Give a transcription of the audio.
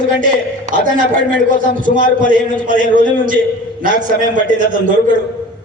ఎందుకంటే అతని అపాయింట్మెంట్ కోసం సుమారు 15 నుంచి 15 రోజుల నుంచి నాకు సమయం పట్టింది, అతను దొరకడు.